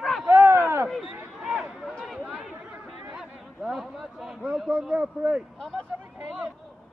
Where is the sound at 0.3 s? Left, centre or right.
Right.